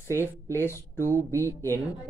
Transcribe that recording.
Safe place to be in.